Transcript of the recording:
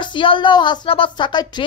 শিয়ালদহ হাসনাবাদ শাখায় ট্রেন।